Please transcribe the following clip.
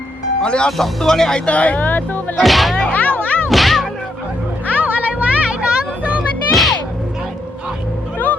เอาเลยเอาสองตัวเลยไอ้เตย เออสู้มันเลย เอ้าเอ้าเอ้าเอ้าอะไรวะไอ้น้อยมึงสู้มันดิ สู้